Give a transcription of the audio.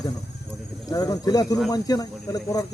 কেন? এখন ছেলে থুলু মানছে না, তাহলে করার।